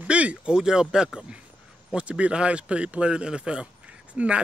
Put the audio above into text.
B, Odell Beckham wants to be the highest paid player in the NFL. It's not